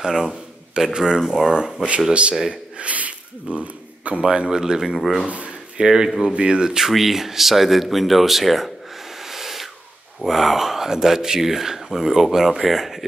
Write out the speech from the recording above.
Kind of bedroom, or what should I say, combined with living room. Here it will be the three-sided windows here. Wow, and that view when we open up here.